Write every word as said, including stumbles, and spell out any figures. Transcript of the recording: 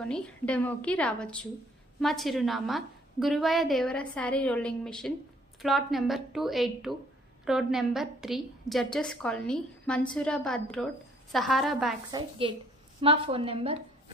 డెమోకి రావచ్చు. మా చిరునామా గురువాయ Devara sari rolling machine, plot number two eight two, road number three, Judges Colony, Mansoorabad road, Sahara back side gate. మా phone number.